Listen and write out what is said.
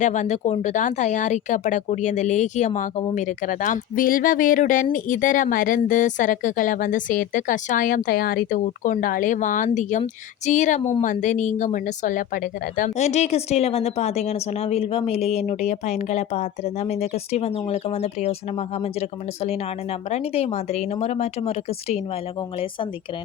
வந்து கொண்டுதான் தயாரிக்கப்படக்கூடிய இந்த லேகியமாகவும் இருக்கிறதா. வில்வ வேருடன் இதர மருந்து சரக்குகளை வந்து சேர்த்து கஷாயம் தயாரித்து உட்கொண்டாலே வாந்தியும் ஜீரமும் வந்து நீங்கும்னு சொல்லப்படுகிறது. இன்றைய கிறிஸ்டியில் வந்து பார்த்தீங்கன்னு சொன்னால் வில்வம் இலையினுடைய பயன்களை பார்த்துருந்தோம். இந்த கிறிஸ்டி வந்து உங்களுக்கு வந்து பிரயோசனமாக அமைஞ்சிருக்கும்னு சொல்லி நான் நம்புகிறேன். இதே மாதிரி இன்னும் ஒரு மற்றும் ஒரு கிறிஸ்டின் வாயிலாக உங்களை சந்திக்கிறேன்.